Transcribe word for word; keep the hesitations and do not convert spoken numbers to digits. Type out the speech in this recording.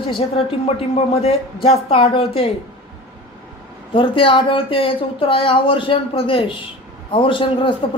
क्षेत्र टिंबटिंबमध्ये जास्त आढळते. तर ते आढळते, याचं उत्तर आहे आवर्षण प्रदेश, आवर्षणग्रस्त.